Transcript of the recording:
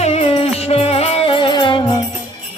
Krishna.